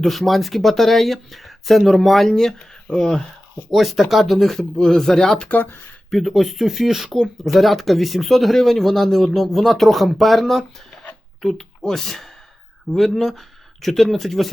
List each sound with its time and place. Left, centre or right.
0.0 s speech: centre
3.7 s speech: centre
5.4 s speech: left
6.1 s speech: centre